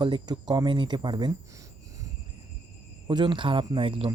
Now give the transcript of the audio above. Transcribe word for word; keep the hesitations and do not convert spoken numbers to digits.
একটু কমে নিতে পারবেন। ওজন খারাপ না একদম।